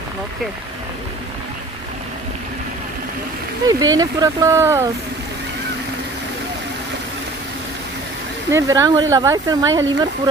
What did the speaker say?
Oke. Hei, bee ne'e furak loos. Ne'e verão hodi labarik sira mai halimar furak.